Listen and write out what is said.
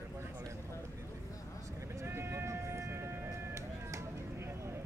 Kalau yang kompetitif scrimmage gitu gue nggak main.